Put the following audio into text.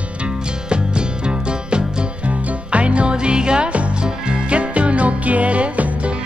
Ay, no digas que tú no quieres.